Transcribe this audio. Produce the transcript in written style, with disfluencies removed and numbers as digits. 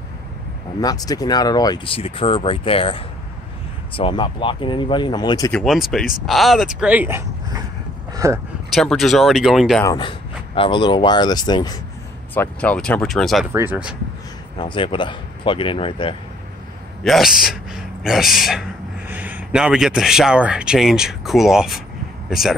I'm not sticking out at all. You can see the curb right there. So I'm not blocking anybody, and I'm only taking one space. Ah, that's great. Temperature's already going down. I have a little wireless thing so I can tell the temperature inside the freezers. And I was able to plug it in right there. Yes, yes. Now we get the shower, change, cool off, etc.